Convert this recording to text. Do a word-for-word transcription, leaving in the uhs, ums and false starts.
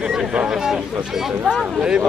Allez,